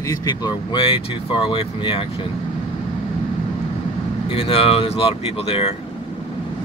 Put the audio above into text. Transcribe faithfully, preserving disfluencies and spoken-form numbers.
These people are way too far away from the action, even though there's a lot of people there.